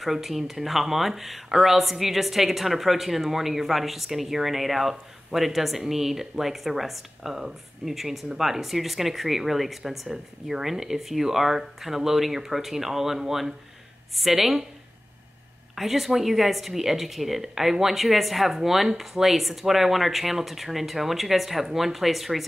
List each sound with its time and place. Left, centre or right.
0.0 s speech: centre
15.7 s speech: centre